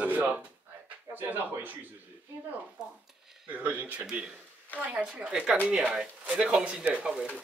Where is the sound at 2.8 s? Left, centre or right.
Centre.